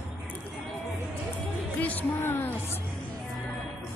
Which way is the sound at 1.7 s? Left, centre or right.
Left.